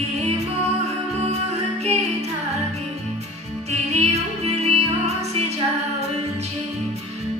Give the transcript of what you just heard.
मोह मोह के धागे तेरी उंगलियों से जा उलझे।